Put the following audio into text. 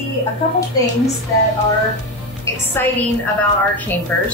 A couple things that are exciting about our chambers.